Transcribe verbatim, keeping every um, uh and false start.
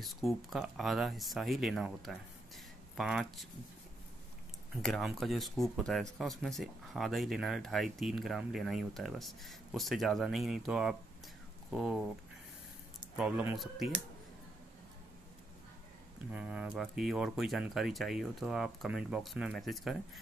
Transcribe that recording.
Scoop का आधा हिस्सा ही लेना होता है। पाँच ग्राम का जो स्कूप होता है इसका, उसमें से आधा ही लेना है, ढाई तीन ग्राम लेना ही होता है बस, उससे ज़्यादा नहीं, नहीं तो आपको प्रॉब्लम हो सकती है। बाकी और कोई जानकारी चाहिए हो तो आप कमेंट बॉक्स में मैसेज करें।